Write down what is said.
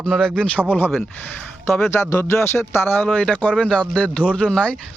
আপনারা একদিন সফল হবেন। তবে যার ধৈর্য আসে তারা হলো এটা করবেন, যাদের ধৈর্য নাই।